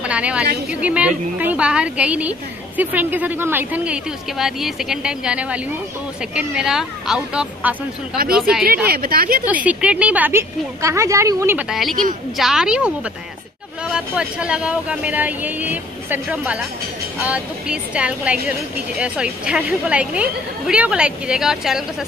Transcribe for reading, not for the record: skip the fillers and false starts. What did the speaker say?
बनाने वाली हूँ, क्योंकि मैं कहीं बाहर गई नहीं, सिर्फ फ्रेंड के साथ एक बार माइथन गई थी, उसके बाद ये सेकंड टाइम जाने वाली हूँ। तो सेकंड मेरा आउट ऑफ आसनसोल का अभी सीक्रेट है, बता दिया तो सीक्रेट नहीं, अभी कहाँ जा रही हूँ वो नहीं बताया, लेकिन जा रही हूँ वो बताया। ब्लॉग आपको अच्छा लगा होगा मेरा ये सेंट्रम वाला, तो प्लीज़ चैनल को लाइक जरूर कीजिए, सॉरी चैनल को लाइक नहीं, वीडियो को लाइक कीजिएगा और चैनल को।